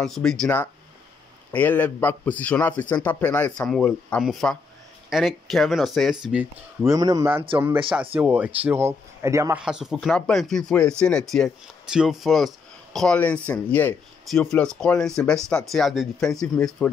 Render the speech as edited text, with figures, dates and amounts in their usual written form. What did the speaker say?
Nso bɛgyina ɛyɛ left back position, na afei center pair no ayɛ Samuel Amofa ɛne Kevin Osei Asibe. Wei mu no mmeranteɛ a wɔbɛhyɛ aseɛ wɔ akyire hɔ ɛde ama Hearts of Oak. Na aba mfimfini yɛ sei na ɛteɛ: Theophilus Collinson, yeah, Theophilus Collinson bɛ start as the defensive midfielder.